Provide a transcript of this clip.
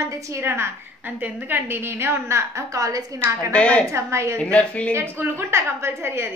అంతే చీరనా అంతెందుకండి, నేనే ఉన్నా కాలేజ్కి నాకన్నా మంచి అమ్మాయి వెళ్తే inner feeling. నేను కులుకుంటా కంపల్సరీ అది.